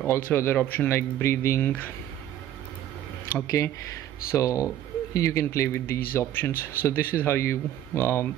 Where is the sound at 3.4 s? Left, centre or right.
Left.